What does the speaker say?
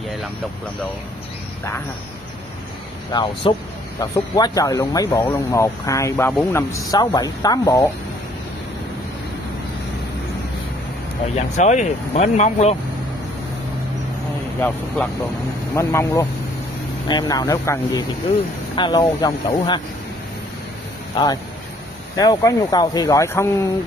Về làm đục làm đồ đã ha. Gào xúc quá trời luôn, mấy bộ luôn, 1 2 3 4 5 6 7 8 bộ. Rồi dàn sới thì mênh mông luôn. Gào xúc lật luôn, mênh mông luôn. Em nào nếu cần gì thì cứ alo cho ông chủ ha. Rồi nếu có nhu cầu thì gọi.